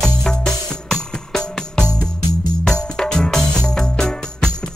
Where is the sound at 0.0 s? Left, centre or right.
Centre.